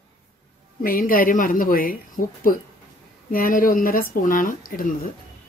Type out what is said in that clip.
Main കാര്യം മറന്നുപോയേ, ഉപ്പ്. ഞാനൊരു 1.5 സ്പൂണാണ് ഇടുന്നത്.